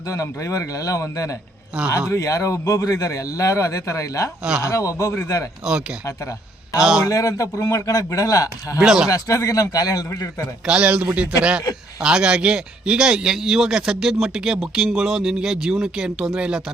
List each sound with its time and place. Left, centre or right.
0.1 s a man's voice: left
6.7 s speech: centre
7.0 s a man's voice: left
8.8 s speech: centre
9.0 s a man's voice: left
10.7 s speech: centre